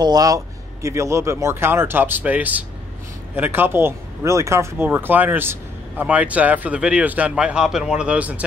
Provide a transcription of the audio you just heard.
Pull out, give you a little bit more countertop space, and a couple really comfortable recliners. I might, after the video is done, might hop in one of those and take